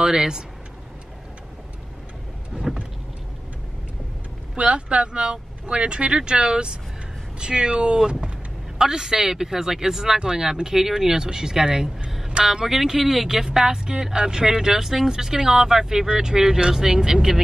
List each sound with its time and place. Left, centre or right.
0.0 s speech: right
2.7 s vehicle: centre
4.6 s speech: right; by 17.3 s centre